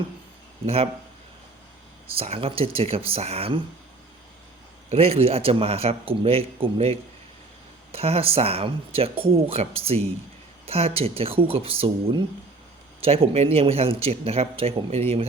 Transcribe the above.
3นะครับ3กับ7 7กับ3เลขหรืออาจจะมาครับกลุ่มเลข ถ้า 3 จะคู่กับ 4 ถ้า 7 จะคู่กับ 0 ใจผมเอ็นเอียงไปทาง 7 นะครับ ใจผมเอ็นเอียงไป